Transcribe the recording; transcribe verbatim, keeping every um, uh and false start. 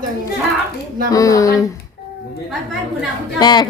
อืม ไปไปคุณอาคุณเจ้า แต่